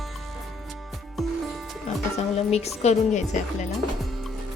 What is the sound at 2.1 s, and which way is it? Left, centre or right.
Music, centre.